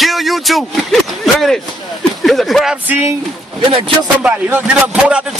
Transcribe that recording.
Kill you too. Look at this. It's a crime scene. They done kill somebody. Look, they done pulled out the